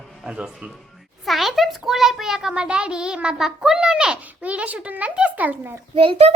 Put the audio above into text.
అని చూస్తుంది. సాయంత్రం స్కూల్ అయిపోయాక మా డాడీ మా పక్కూర్లోనే వీడియో షూట్ ఉందని తీసుకెళ్తున్నారు. వెళ్తూ.